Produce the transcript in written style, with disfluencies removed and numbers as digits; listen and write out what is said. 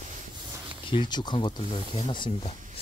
길쭉한 것들로 이렇게 해놨습니다.